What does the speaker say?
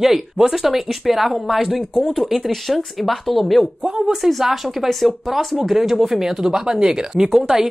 E aí, vocês também esperavam mais do encontro entre Shanks e Bartolomeu? Qual vocês acham que vai ser o próximo grande movimento do Barba Negra? Me conta aí.